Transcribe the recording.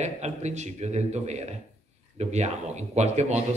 Al principio del dovere. Dobbiamo in qualche modo